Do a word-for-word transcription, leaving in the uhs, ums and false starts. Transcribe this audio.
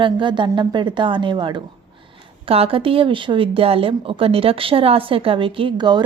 దండం పెడతా అనేవాడు. కాకతీయ విశ్వవిద్యాలయం ఒక నిరక్షరాస్య కవికి గౌరవ.